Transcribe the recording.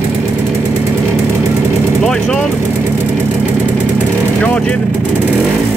Lights on. Charging.